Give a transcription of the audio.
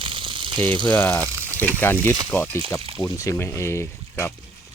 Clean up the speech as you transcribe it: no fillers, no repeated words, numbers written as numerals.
เทเพื่อเป็นการยึดเกาะติดกับปูนซีเมนต์กับ